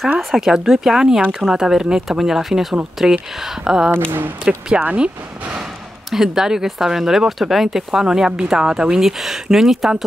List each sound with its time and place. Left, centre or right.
0.2 s speech: centre
6.0 s speech: centre